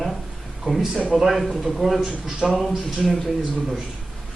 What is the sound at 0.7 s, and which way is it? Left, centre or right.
Speech, right.